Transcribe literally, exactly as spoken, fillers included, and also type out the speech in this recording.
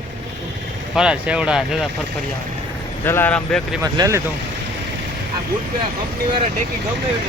ફરાર સેવડા જતા ફરફરિયા જલારામ બેકરીમાં જ લઈ લીધું. આ બુટ કંપની વાળા ડેકી ગમે.